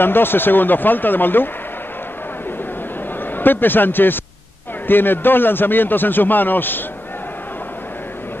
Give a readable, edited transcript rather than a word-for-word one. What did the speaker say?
12 segundos, falta de Moldú. Pepe Sánchez tiene dos lanzamientos en sus manos.